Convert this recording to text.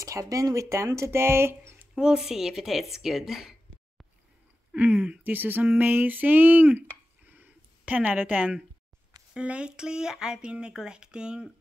Cabin with them today. We'll see if it tastes good. This is amazing. 10 out of 10. Lately, I've been neglecting.